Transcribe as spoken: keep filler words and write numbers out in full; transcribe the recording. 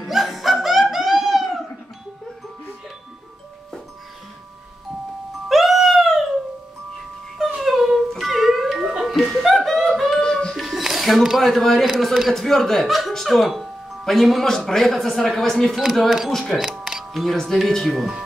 Скорлупа этого ореха настолько твердая, что по нему может проехаться сорокавосьмифунтовая пушка и не раздавить его.